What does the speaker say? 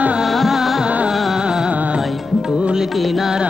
কুল কিনারা।